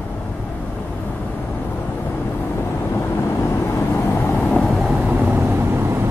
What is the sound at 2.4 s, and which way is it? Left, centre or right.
Vehicle, left.